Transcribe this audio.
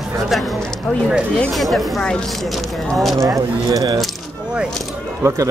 Oh, you did get the fried chicken. Oh, yes. Boy. Look at